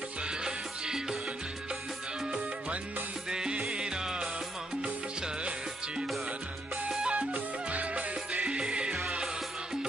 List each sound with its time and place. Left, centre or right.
0.4 s music: centre
3.3 s music: centre
6.9 s music: centre
7.2 s music: right; by 9.3 s centre